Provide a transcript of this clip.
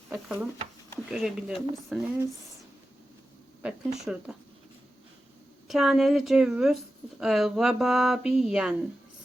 Bakalım görebilir misiniz? Bakın şurada. Kânel cevvü zababiyen.